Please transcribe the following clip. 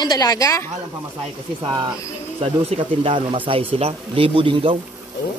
Yung dalaga. Mahal ang pamasahe kasi sa 12 katindahan, mamasahe sila. Libo din gaw. Oo.